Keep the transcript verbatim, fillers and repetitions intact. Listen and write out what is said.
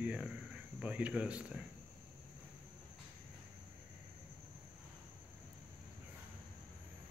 ये बाहर का रास्ता है।